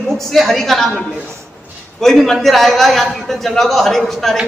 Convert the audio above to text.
मुख से हरि का नाम निकलेगा। कोई भी मंदिर आएगा, यहाँ कीर्तन चल रहा होगा, हरे कृष्णा हरे।